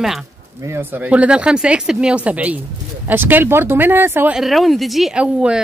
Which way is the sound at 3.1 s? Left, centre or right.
Right.